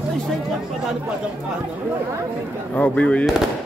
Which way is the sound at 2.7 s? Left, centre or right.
Centre.